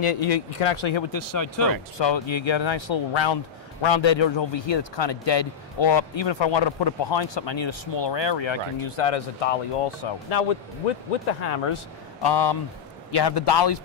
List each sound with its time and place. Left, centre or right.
0.0 s speech: left
1.1 s speech: left
2.0 s a man's voice: left
11.5 s speech: left
12.2 s a man's voice: left